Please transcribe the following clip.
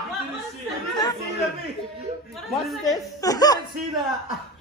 What's this? You didn't see that.